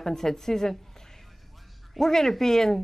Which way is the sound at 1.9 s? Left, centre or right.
Centre.